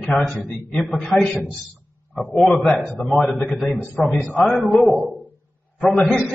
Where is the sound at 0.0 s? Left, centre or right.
Centre.